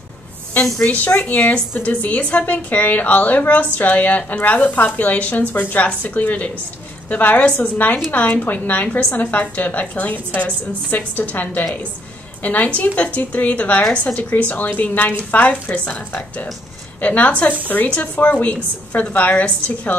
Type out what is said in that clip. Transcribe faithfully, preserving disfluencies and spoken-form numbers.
In three short years, the disease had been carried all over Australia and rabbit populations were drastically reduced. The virus was ninety-nine point nine percent effective at killing its host in six to ten days. In nineteen fifty-three, the virus had decreased to only being ninety-five percent effective. It now took three to four weeks for the virus to kill